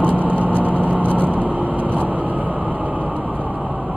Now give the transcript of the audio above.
(no speech)